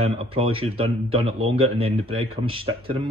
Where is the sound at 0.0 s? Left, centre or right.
Centre.